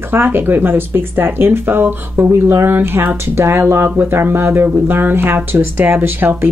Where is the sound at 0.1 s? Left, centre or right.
Right.